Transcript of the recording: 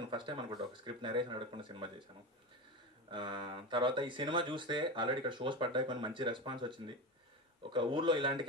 First time అనుకుంటా ఒక script narration అడగకుండా సినిమా చేశాను. తర్వాత ఈ సినిమా చూస్తే ఆల్రెడీ ఇక్కడ షోస్ పడ్డాయి, కొన్ని మంచి రెస్పాన్స్ వచ్చింది. ఒక ఊర్లో ఇలాంటి